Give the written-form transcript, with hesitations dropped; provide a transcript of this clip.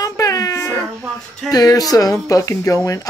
There's some fucking going